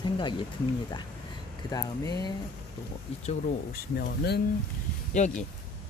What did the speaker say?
생각이 듭니다. 그 다음에 또 이쪽으로 오시면은 여기.